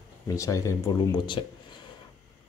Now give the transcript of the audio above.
Mình xoay thêm volume một.